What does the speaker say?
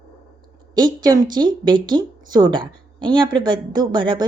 1 ચમચી baking soda. અહીંયા આપણે બધું બરાબર.